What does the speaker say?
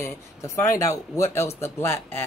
To find out what else the Black